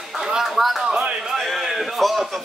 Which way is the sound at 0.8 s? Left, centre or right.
Right.